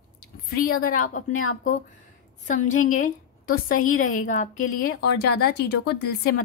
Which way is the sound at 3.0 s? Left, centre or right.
Left.